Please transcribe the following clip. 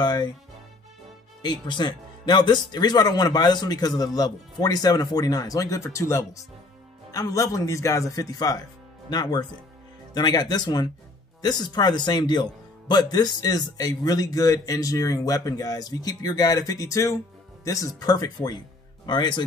By 8%. Now, the reason why I don't want to buy this one because of the level, 47 to 49. It's only good for 2 levels. I'm leveling these guys at 55. Not worth it. Then I got this one. This is probably the same deal, but this is a really good engineering weapon, guys. If you keep your guy at 52, this is perfect for you. All right, so